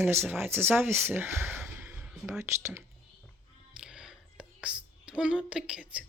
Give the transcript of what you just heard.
Називається завіси. Бачите? Так, воно таке.